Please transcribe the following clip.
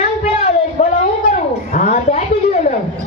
નંગ પહેરાવે, બોલો હું કરું? હા, તો આપી દો ને.